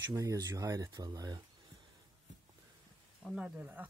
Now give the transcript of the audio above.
Çimen yazıyor hayret vallahi ya. Onlar da öyle.